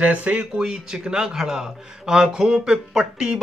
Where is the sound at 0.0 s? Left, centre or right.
Right.